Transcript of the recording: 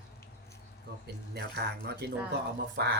ก็เป็นแนวทางเนาะเจ๊นงก็เอามาฝาก